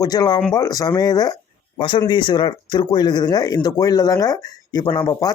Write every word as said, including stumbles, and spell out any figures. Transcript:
குஜலாம்பாள் சமேத வசந்தீஸ்வரர் திருக்கோயில் இருக்குதுங்க. இந்த கோயிலில் தாங்க இப்போ நம்ம பார்த்து.